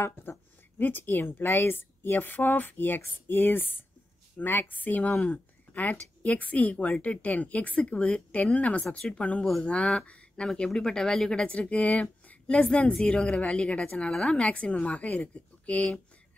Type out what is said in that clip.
Which implies f of x is maximum at x equal to 10. எக்ஸுக்கு 10 நம்ம substitute பண்ணும்போது தான் நமக்கு எப்படிப்பட்ட வேல்யூ கிடச்சிருக்கு? லெஸ் தென் ஜீரோங்கிற வேல்யூ கிடச்சனால தான் மேக்ஸிமமாக இருக்குது. ஓகே.